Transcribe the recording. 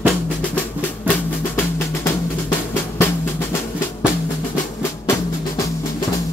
(no speech)